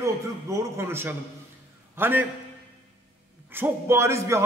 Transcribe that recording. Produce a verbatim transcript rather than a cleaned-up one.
Oturup doğru konuşalım. Hani çok bariz bir